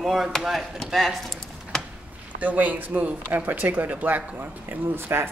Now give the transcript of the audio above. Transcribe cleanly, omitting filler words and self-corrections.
More light, the faster the wings move, in particular the black one. It moves fast.